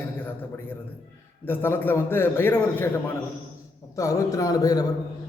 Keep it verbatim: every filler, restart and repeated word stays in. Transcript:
சாத்தப்படுகிறது. இந்த ஸ்தலத்தில் வந்து பைரவர் விசேஷமானவர். மொத்தம் அறுபத்தி நாலு பைரவர்.